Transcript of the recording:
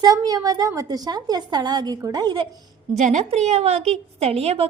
ಸಂಯಮದ ಮತ್ತು ಶಾಂತಿಯ ಸ್ಥಳ ಆಗಿ ಕೂಡ ಇದೆ. ಜನಪ್ರಿಯವಾಗಿ ಸ್ಥಳೀಯ.